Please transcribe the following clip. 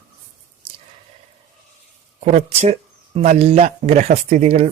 കുറച്ച് നല്ല ഗ്രഹസ്ഥിതികൾ